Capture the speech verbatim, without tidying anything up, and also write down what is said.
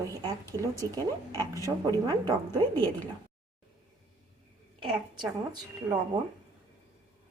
এক কিলো চিকেনে একশো পরিমাণ টক দই দিয়ে দিলাম। এক চামচ লবণ।